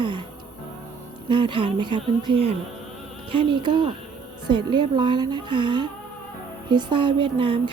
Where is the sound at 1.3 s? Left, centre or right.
Centre.